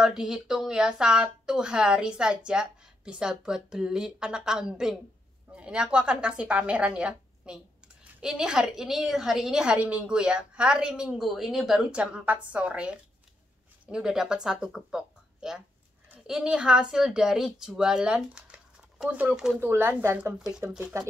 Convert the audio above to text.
Dihitung ya, satu hari saja bisa buat beli anak kambing. Nah, ini aku akan kasih pameran ya. Nih. Ini hari ini hari Minggu ya. Hari Minggu ini baru jam 4 sore. Ini udah dapat satu gepok ya. Ini hasil dari jualan kuntul-kuntulan dan tempik-tempikan.